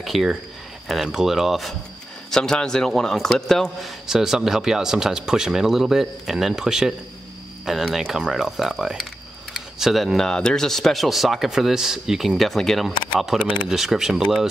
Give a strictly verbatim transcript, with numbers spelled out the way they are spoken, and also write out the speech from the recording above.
Here and then pull it off. Sometimes they don't want to unclip though, so something to help you out, sometimes push them in a little bit and then push it, and then they come right off that way. So then uh, there's a special socket for this. You can definitely get them. I'll put them in the description below.